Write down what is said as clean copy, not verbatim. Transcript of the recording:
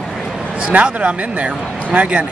So now that I'm in there, and again,